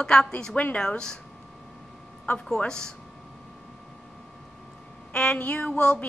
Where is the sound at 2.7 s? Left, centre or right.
Centre.